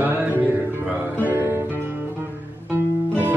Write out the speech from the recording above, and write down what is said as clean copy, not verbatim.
I made her cry.